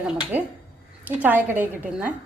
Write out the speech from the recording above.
നമുക്ക് ഈ ചായക്കടയിൽ കിട്ടുന്ന.